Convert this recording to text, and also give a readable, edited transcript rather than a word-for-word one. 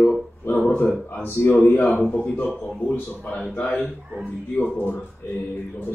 Bueno, profe, han sido días un poquito convulsos para el CAI, conflictivos por lo que